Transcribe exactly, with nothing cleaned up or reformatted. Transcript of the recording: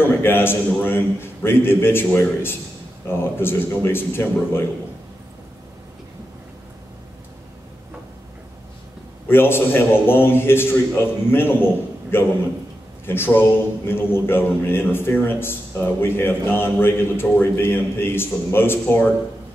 Guys in the room, read the obituaries, because uh, there's gonna be some timber available. We also have a long history of minimal government control, minimal government interference. Uh, we have non-regulatory B M Ps for the most part.